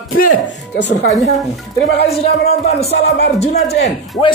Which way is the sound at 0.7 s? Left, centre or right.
Left.